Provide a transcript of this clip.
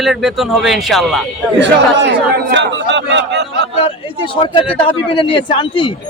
বেতন হবে ইনশাআল্লাহ। আপনার এই যে সরকার যে দাবি মেনে নিয়েছে আন্টি।